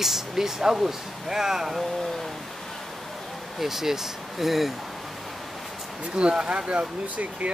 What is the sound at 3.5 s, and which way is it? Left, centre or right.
Speech, centre.